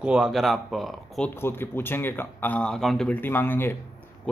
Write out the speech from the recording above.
को अगर आप खोद खोद के पूछेंगे, अकाउंटेबिलिटी मांगेंगे।